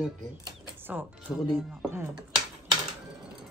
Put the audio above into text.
そう。そこで。うん。